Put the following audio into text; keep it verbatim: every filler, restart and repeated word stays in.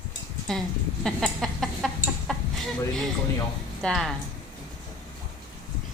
บริเวณข้าวเหนียว จ้า